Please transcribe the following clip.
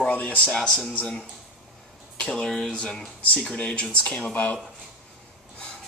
All the assassins and killers and secret agents came about.